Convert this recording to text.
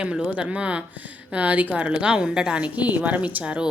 ధర్మాధికారులుగా ఉండటానికి వరం ఇచ్చారు.